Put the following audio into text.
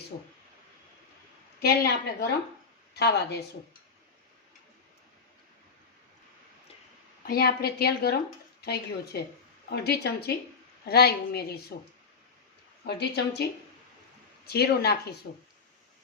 તેલને આપણે ગરમ થવા દેશું. અહીંયા આપણે તેલ ગરમ થઈ ગયું છે. અડધી ચમચી રાઈ ઉમેરીશું, અડધી ચમચી જીરું નાખીશું.